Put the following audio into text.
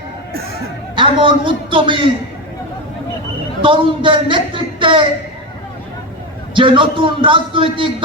এমন উদ্যমী তরুণদের নেতৃত্বে যে নতুন রাজনৈতিক।